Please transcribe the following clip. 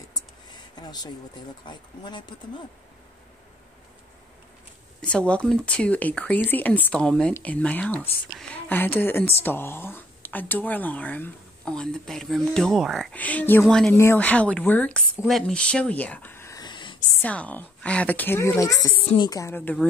And I'll show you what they look like when I put them up. So welcome to a crazy installment in my house. I had to install a door alarm on the bedroom door. You want to know how it works? Let me show you. So I have a kid who likes to sneak out of the room.